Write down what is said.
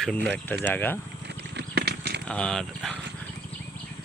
শূন্য একটা জায়গা। আর।